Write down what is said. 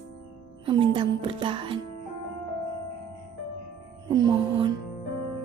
Memintamu bertahan. Memohon.